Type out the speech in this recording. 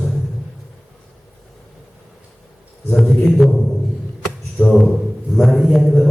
Завдяки тому, що Марія.